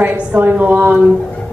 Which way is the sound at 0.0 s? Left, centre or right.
Right.